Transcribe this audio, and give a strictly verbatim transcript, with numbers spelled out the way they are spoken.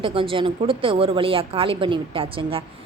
கொஞ்சம் கொடுத்து ஒரு வழியாக காலி பண்ணி விட்டாச்சுங்க.